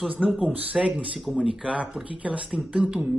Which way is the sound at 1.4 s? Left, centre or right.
Right.